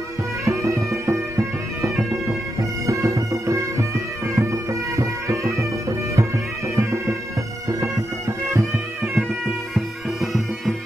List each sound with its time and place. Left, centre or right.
0.5 s bagpipes: right
2.9 s music: right
6.7 s bagpipes: right
9.8 s bagpipes: centre